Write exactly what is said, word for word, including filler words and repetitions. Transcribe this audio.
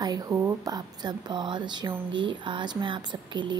I hope आप सब बहुत अच्छे होंगी। आज मैं आप सबके लिए।